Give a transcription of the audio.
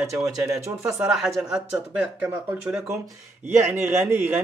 33. فصراحة التطبيق كما قلت لكم يعني غني.